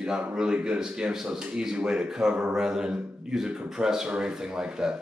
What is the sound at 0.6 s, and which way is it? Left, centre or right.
Speech, right.